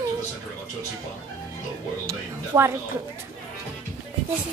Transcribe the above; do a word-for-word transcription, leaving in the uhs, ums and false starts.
Waterproof. This is